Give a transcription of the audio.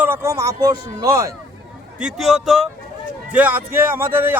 রকম আপোষ নয়। তৃতীয়ত, যে আজকে আমাদের এই